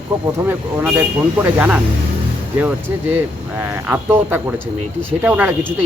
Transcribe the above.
প্রথমে ওনাদের ফোন করে জানান যে হচ্ছে যে আত্মহত্যা করেছে মেয়েটি, সেটা ওনারা কিছুতেই।